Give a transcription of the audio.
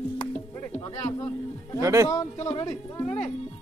Okay, action. Ready. Chalo, ready. Ready.